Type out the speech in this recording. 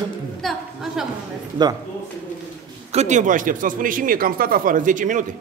Da, așa mă numesc. Da. Cât timp vă aștept? Să-mi spune și mie că am stat afară 10 minute.